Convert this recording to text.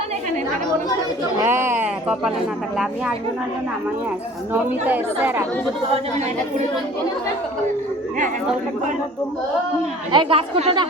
হ্যাঁ, কপালে না থাকলে আমি আসবো না জন্য আমায় আসলাম। নমিতা এসছে আর আমি। এই গাছ কোটোটা।